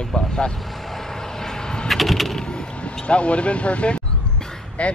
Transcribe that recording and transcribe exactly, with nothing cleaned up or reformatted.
Bus. That's that would have been perfect. And